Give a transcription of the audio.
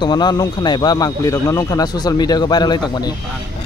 Tongmano nung khana eba mangpili rokno nung khana social media go viral oi tongmani.